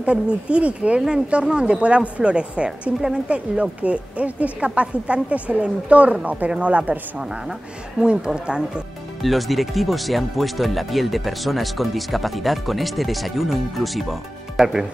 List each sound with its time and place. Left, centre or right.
0.0 s a woman's voice: right
9.2 s speech: centre